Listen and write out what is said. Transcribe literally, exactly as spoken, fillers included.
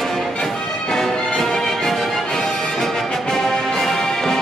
(no speech)